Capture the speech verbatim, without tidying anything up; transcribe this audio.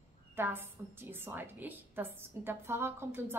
Dass, und die ist so alt wie ich, dass der Pfarrer kommt und sagt,